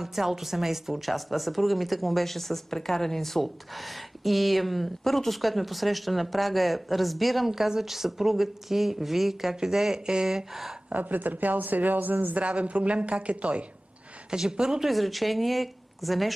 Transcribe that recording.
Цялото семейство участва. Съпруга ми тъкмо беше с прекаран инсулт. И първото, с което ме посреща на прага е: разбирам, казва, че съпругът ти, ви, както и да е, е претърпял сериозен здравен проблем. Как е той? Значи първото изречение за нещо,